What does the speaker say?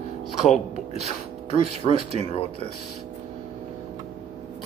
It's called, Bruce Springsteen wrote this.